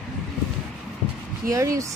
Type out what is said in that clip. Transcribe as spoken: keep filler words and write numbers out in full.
Here you see.